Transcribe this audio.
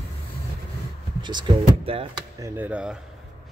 Just go like that, and it